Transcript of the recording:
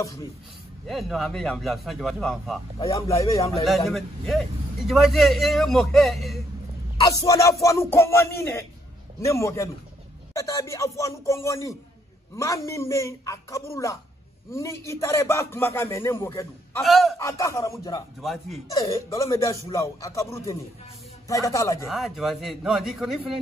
Furu ye. Eh non, an bɛ yan bila sisan, Jabate b'an fa. Ka yan bila, i bɛ yan bila. Walayi ne bɛ Jabate e mɔkɛ. Asuwana fɔnu kɔngɔni dɛ, ne mɔkɛ don. Ka taa bi afuwanu kɔngɔni, maa min bɛ yen a kaburu la, ni i taara i b'a kumakan mɛn, ne mɔkɛ don. A ka haramu jara. Jabate. Ee, nkalon bɛ da su la o, a kaburu tɛ nin ye. Taa i ka taa lajɛ. Ah Jabate, non, di kɔni fɛnɛ.